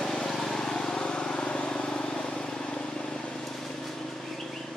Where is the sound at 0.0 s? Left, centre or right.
Centre; by 3.2 s left.